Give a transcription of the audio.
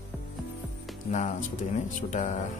Nah, seperti ini sudah.